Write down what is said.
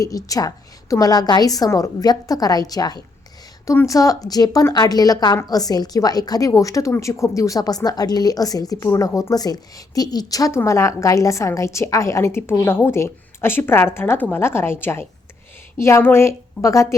इच्छा तुम्हाला गायीसमोर व्यक्त करायची आहे. तुमचं जे पण अडलेलं काम असेल किंवा एखादी गोष्ट तुमची खूप दिवसापासून अडलेली असेल, ती पूर्ण होत नसेल, ती इच्छा तुम्हाला गाईला सांगायची आहे आणि ती पूर्ण होऊ दे अशी प्रार्थना तुम्हाला करायची आहे. यामुळे बघा ते.